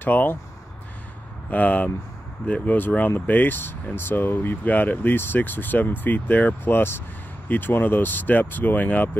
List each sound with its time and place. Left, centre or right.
0.0 s speech: left
1.5 s speech: left